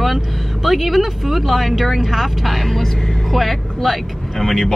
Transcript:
But like even the food line during halftime was quick, like. And when you